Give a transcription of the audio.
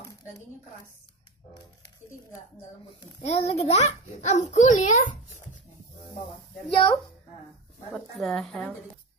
Dagingnya keras. Jadi nggak lembut nih. Yeah, look at that. I'm cool, yeah. Bawah. Yo. Nah, What the hell?